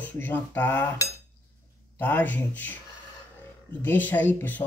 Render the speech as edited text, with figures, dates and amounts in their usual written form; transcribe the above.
Jantar, tá, gente? E deixa aí, pessoal.